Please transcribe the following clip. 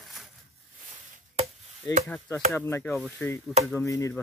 এই ঘাস চাষে আপনাকে অবশ্যই উঁচু জমি নির্বাচন।